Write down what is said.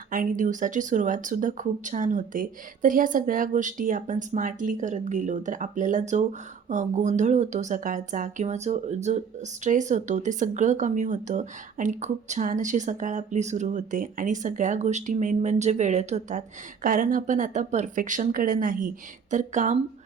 आणि दिवसाची सुरुवातसुद्धा खूप छान होते. तर ह्या सगळ्या गोष्टी आपण स्मार्टली करत गेलो तर आपल्याला जो गोंधळ होतो सकाळचा किंवा जो जो स्ट्रेस होतो ते सगळं कमी होतं आणि खूप छान अशी सकाळ आपली सुरू होते आणि सगळ्या गोष्टी मेन म्हणजे वेळेत होतात. कारण आपण आता परफेक्शनकडे नाही तर काम.